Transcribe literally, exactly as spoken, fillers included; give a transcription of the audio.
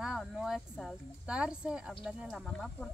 No exaltarse, hablarle a la mamá porque